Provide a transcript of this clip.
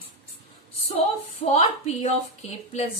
So for P of k plus